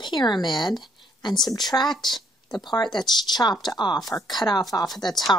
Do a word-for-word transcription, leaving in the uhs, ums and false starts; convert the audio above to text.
pyramid and subtract the part that's chopped off or cut off off of the top.